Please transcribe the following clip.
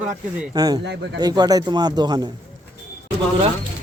হ্যাঁ, এই কটাই তোমার দোকানে। বন্ধুরা।